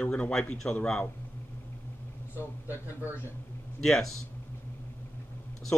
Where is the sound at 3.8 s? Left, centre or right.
Centre.